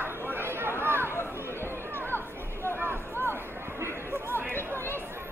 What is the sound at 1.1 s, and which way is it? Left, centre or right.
Chatter, left.